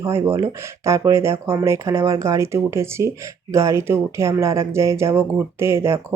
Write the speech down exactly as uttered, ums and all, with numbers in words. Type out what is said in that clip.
হয় বলো? তারপরে দেখো আমরা এখানে আবার গাড়িতে উঠেছি, গাড়িতে উঠে আমরা আর এক জায়গায় যাবো ঘুরতে। দেখো।